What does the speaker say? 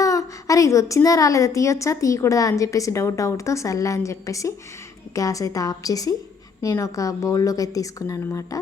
అరే ఇది వచ్చిందా రాలేదా, తీయొచ్చా తీయకూడదా అని చెప్పేసి డౌట్తో సర్లే అని చెప్పేసి గ్యాస్ అయితే ఆఫ్ చేసి నేను ఒక బౌల్లోకి అయితే తీసుకున్నాను అనమాట.